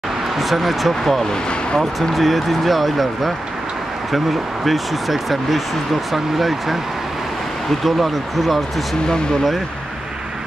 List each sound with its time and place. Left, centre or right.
0.4 s speech: centre
4.6 s speech: centre
7.8 s speech: centre